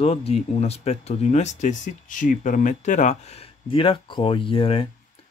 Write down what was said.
Di un aspetto di noi stessi ci permetterà di raccogliere.